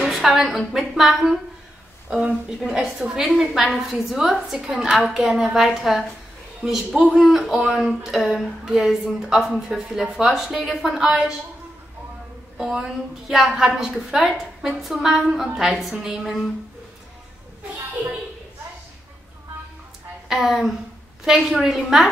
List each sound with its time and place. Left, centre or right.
0.0 s a woman's voice: centre
2.0 s a woman's voice: centre
12.5 s speech: centre
20.2 s a woman's voice: centre